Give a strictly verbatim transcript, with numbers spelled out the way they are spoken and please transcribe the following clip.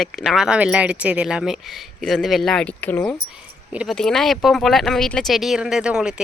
நான் தான் வெள்ளை அடித்தேன் இது எல்லாமே. இது வந்து வெள்ளை அடிக்கணும். வீடு பார்த்திங்கன்னா எப்பவும் போல் நம்ம வீட்டில் செடி இருந்தது உங்களுக்கு.